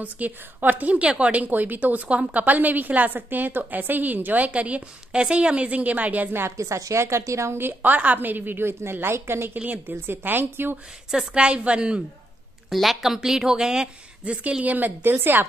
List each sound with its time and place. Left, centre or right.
0.0 s a woman's voice: right
1.4 s a woman's voice: right
4.5 s a woman's voice: right
5.1 s a woman's voice: right
5.7 s a woman's voice: right
7.2 s a woman's voice: right
7.8 s a woman's voice: right
9.8 s a woman's voice: right
11.1 s a woman's voice: right
12.6 s a sound: centre
13.0 s speech: centre
14.2 s a woman's voice: right
14.6 s a woman's voice: right
15.1 s a woman's voice: right